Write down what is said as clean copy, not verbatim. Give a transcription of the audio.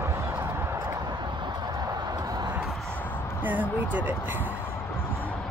And we did it.